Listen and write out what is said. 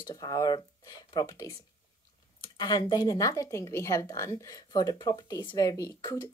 Of our properties. And then another thing we have done for the properties where we could